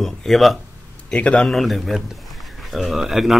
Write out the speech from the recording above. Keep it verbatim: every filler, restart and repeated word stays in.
ඒවා ඒක දන්න ඕනේ. දැන්.